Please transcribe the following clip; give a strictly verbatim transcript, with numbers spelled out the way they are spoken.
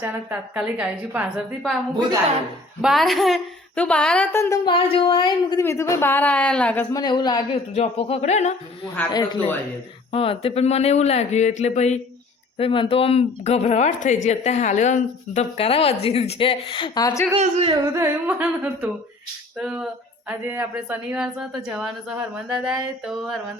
અચાનક તાત્કાલિક આવી ગયું પાછળથી પા મૂકી દીધું. બહાર તો બહાર હતા ને, તો બહાર જોવા આવી, મૂકી કીધું મીતુભાઈ બહાર આયા લાગે છે. મને એવું લાગ્યું હતું, જોપો ખકડ્યો ને હું હાથ પગ એટલે. ધોવા ગયો હતો. હા, તે પણ મને એવું લાગ્યું એટલે પછી પછી મને તો આમ ગભરાટ થઈ ગઈ. અત્યારે હાલે આમ ધબકારા વાજી છે, સાચું કહું છું, એવું થયું માન હતું. તો આજે આપણે શનિવાર છે તો જવાનું છે હનુમાન દાદાએ. તો હનુમાન.